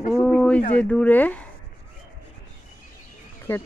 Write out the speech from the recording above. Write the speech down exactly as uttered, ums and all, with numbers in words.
ওই যে দূরে ক্ষেত।